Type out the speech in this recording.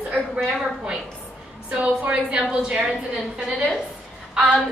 Or grammar points. So for example, gerunds and infinitives.